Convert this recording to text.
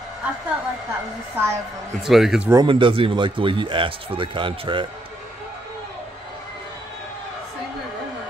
I felt like that was a sigh of relief. It's funny because Roman doesn't even like the way he asked for the contract. Same way Roman.